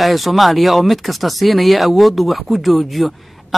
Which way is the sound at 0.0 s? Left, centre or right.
Centre.